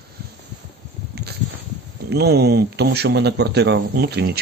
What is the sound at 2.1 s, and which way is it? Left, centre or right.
Speech, right.